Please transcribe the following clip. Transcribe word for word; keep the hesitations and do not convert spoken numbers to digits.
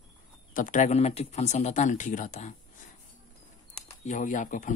तब trigonometric function रहता है ना, ठीक रहता है। ये हो गया आपका।